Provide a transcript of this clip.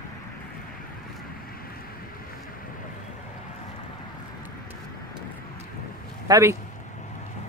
Tabby.